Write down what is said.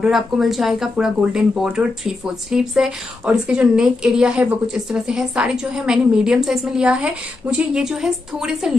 आपको मिल जाएगा, पूरा golden border, 3/4 sleeves है और इसके जो नेक एरिया है वो कुछ इस तरह से है। साड़ी जो है मैंने मीडियम साइज में लिया है। मुझे ये जो है थोड़े से।